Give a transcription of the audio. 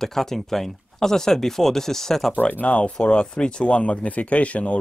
the cutting plane. As I said before, this is set up right now for a 3-to-1 magnification or